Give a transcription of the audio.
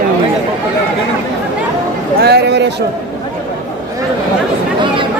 আরে।